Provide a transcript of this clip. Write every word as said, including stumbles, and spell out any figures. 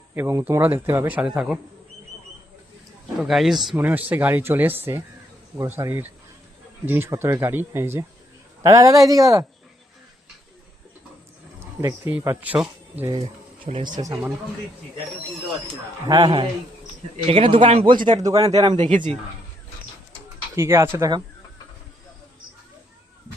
এবং তোমরাও দেখতে পাবে, সাথে থাকো। তো গাইজ, মনে হচ্ছে গাড়ি চলে এসছে, গ্রোসারির জিনিসপত্রের গাড়ি। এই যে দাদা, দাদা এদিকে দাদা, দেখতেই পাচ্ছ যে চলে এসছে সামান। হ্যাঁ হ্যাঁ, এখানে দোকান, আমি বলছি তো একটা দোকানে দেন, আমি দেখেছি। ঠিক আছে, দেখা।